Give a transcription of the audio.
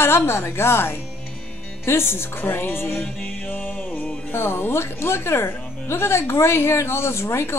I'm not a guy. This is crazy. Oh, look at her. Look at that gray hair and all those wrinkles.